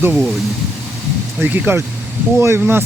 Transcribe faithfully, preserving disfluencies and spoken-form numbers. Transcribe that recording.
Задоволені, які кажуть: "Ой, в нас.